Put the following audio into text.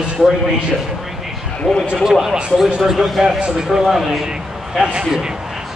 Great nation. Wilmington Blue Ox, the Leesburg Blue Cats of the Carolina League, Askew.